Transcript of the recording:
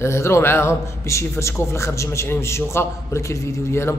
هضروا معاهم باش يفرشكوا، في الآخر تجمعت عليهم الشوقه، ولكن الفيديو ديالهم.